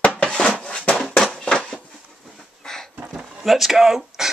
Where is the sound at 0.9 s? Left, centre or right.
Centre.